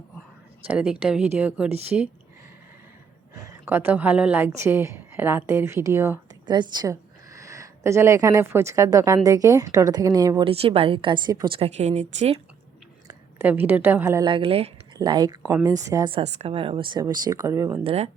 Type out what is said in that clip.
চারিদিকটা ভিডিও করছি, কত ভালো লাগছে রাতের ভিডিও, দেখতে পাচ্ছ? তো চলো এখানে ফুচকার দোকান থেকে টোটো থেকে নিয়ে পড়েছি, বাড়ির কাছে ফুচকা খেয়ে নিচ্ছি। তো ভিডিওটা ভালো লাগলে like, comment, share, subscribe অবশ্যই অবশ্যই করবে বন্ধুরা।